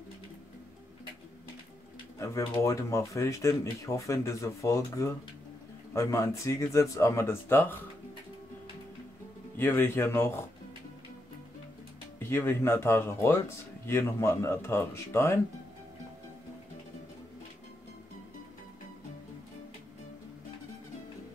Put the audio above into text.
Dann werden wir heute mal fertigstellen. Ich hoffe, in dieser Folge habe ich mal ein Ziel gesetzt. Einmal das Dach. Hier will ich ja noch, hier will ich eine Etage Holz, hier nochmal eine Etage Stein.